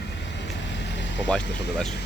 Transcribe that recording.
Побачите, що буде далі.